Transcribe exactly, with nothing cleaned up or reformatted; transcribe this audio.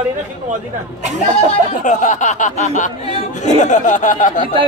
Kita.